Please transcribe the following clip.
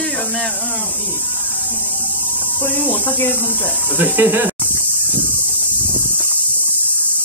いいよね。うん。これにもお酒飲みたい。